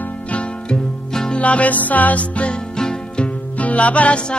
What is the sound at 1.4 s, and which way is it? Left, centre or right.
Music, left.